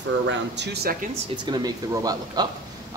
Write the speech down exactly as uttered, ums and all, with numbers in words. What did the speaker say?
For around two seconds, it's gonna make the robot look up.